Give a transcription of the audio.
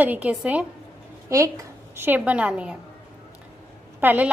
तरीके से एक शेप बनानी है। पहले।